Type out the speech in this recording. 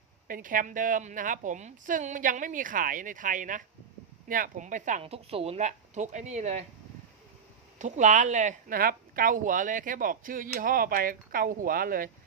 เป็นแคมเดิมนะครับผมซึ่งมันยังไม่มีขายในไทยนะ เนี่ยผมไปสั่งทุกศูนย์ละทุกไอ้นี่เลย ทุกร้านเลยนะครับ เกาหัวเลยแค่บอกชื่อยี่ห้อไปเกาหัวเลย